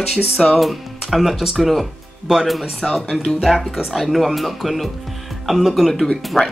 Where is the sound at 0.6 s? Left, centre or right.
Centre.